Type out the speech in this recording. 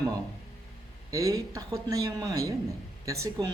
Mo, eh takot na yung mga yan eh. Kasi kung